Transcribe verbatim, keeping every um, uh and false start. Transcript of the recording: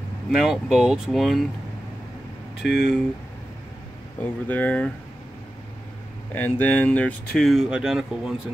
Mount bolts, one, two over there, and then there's two identical ones in.